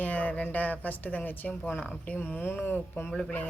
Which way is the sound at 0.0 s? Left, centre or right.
Left.